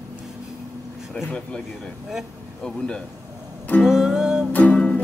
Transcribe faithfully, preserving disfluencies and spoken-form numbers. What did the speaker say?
Ref, ref lagi, ref. Eh. Oh Bunda. Oh.